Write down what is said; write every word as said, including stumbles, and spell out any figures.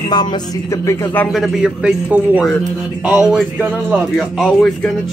Mamacita, because I'm gonna be your faithful warrior. Always gonna love you, always gonna.